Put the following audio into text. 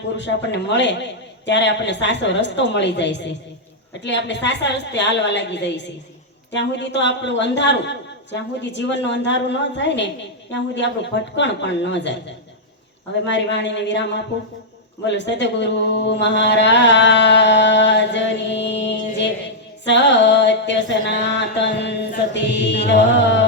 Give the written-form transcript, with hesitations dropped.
પુરુષ આપણને મળે ત્યારે આપણને સાચો રસ્તો મળી જાય છે. એટલે આપણે સાચા રસ્તે હાલવા લાગી જાય છે. ત્યાં સુધી તો આપણું અંધારું, જ્યાં સુધી જીવનનું અંધારું ન થાય ને ત્યાં સુધી આપણું ભટકણ પણ ન જાય. હવે મારી વાણીને વિરામ આપું. બોલો સદગુરુ મહારાજની જય. સત્ય સનાતન સતી.